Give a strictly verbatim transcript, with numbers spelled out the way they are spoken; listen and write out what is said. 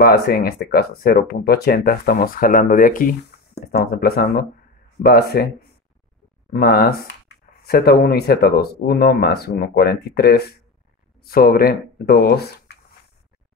Base, en este caso cero punto ochenta, estamos jalando de aquí, estamos reemplazando base más Z uno y Z dos, uno más uno punto cuarenta y tres sobre dos.